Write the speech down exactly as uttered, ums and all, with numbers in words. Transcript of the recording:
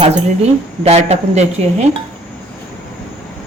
भाजलेली डाळ टाकून द्यायची आहे.